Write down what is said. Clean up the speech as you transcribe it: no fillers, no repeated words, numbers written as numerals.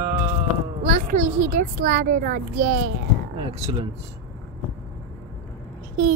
Luckily, he just landed on yeah. Excellent. He